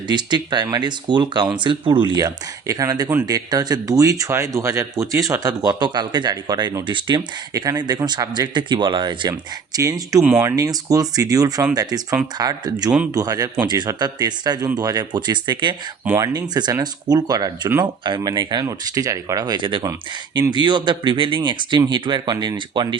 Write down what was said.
District Primary School Council, Purulia. এখানে দেখুন, ডেটটা হচ্ছে 2/6/2025, অর্থাৎ গতকালকে জারি করা এই নোটিশটি। এখানে দেখুন, সাবজেক্টে কী বলা হয়েছে: Change to morning school schedule from, that is from 3rd June 2025, অর্থাৎ 3রা জুন 2025 থেকে মর্নিং সেশনে স্কুল করার জন্য মানে এখানে নোটিশটি জারি করা হয়েছে। দেখুন, in view of the prevailing extreme heatwave condition.